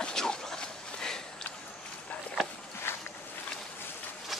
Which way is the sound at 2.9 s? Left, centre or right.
Left.